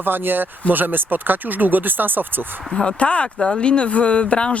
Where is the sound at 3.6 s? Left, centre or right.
Left.